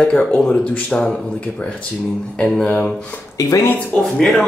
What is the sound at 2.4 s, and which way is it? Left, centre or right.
Speech, centre.